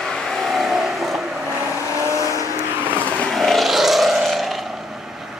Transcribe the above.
(no speech)